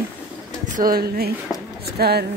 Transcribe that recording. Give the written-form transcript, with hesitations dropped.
सोलहवीं 17।